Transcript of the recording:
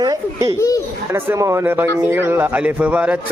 E. മനസ്സ് മോന് ഭംഗിയുള്ള അലിഫ് വരച്ചു.